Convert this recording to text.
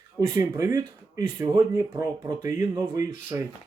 Усім привіт! І сьогодні про протеїновий шейк.